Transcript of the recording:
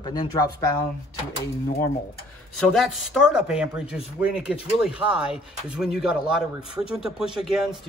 And then drops down to a normal. So that startup amperage is when it gets really high, is when you got a lot of refrigerant to push against.